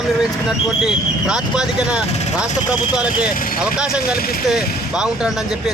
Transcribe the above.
నిర్వహించుకున్నటువంటి ప్రాతిపాదికన రాష్ట్ర ప్రభుత్వాలకే అవకాశం కల్పిస్తే బాగుంటుందని చెప్పి.